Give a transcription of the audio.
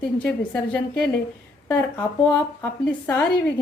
विसर्जन केले तर आपोआप आपली सारी विघ्ने.